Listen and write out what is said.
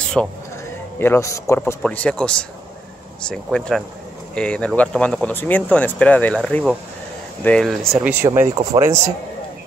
Y a los cuerpos policíacos se encuentran en el lugar tomando conocimiento en espera del arribo del servicio médico forense.